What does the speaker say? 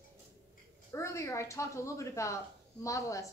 Earlier, I talked a little bit about model.